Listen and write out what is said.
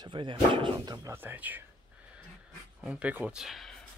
Să vedem ce s-a întâmplat aici. Un picuț.